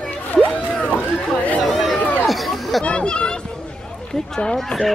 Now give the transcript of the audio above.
Good job,